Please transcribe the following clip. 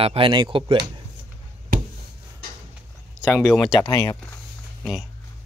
ภายในครบด้วย ช่างเบลมาจัดให้ครับ นี่